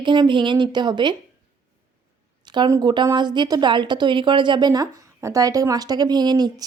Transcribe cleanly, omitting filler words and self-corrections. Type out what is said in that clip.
এখানে ভেঙে নিতে হবে, কারণ গোটা মাছ দিয়ে তো ডালটা তৈরি করা যাবে না, তাই এটাকে মাছটাকে ভেঙে নিচ্ছি।